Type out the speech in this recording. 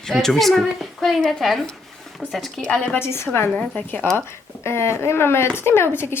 Śmieciowisku. Tutaj mamy kolejne chusteczki, ale bardziej schowane, takie o. No i mamy, tutaj miały być jakieś